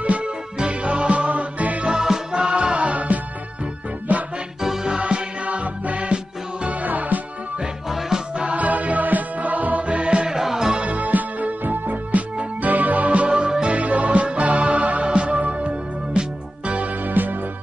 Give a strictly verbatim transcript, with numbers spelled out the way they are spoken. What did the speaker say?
Vigor, vigor va, d'avventura in avventura, e poi lo stadio esploderà. Vigor, vigor va.